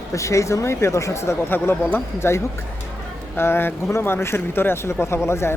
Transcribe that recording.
তো সেই জন্যই প্রিয় দর্শক শ্রোতা কথাগুলো বললাম। যাই হোক, কোনো মানুষের ভিতরে আসলে কথা বলা যায়।